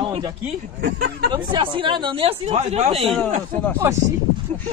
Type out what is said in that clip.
Onde? Aqui? Eu não sei assinar não, nem assinatura eu tenho. Oxi.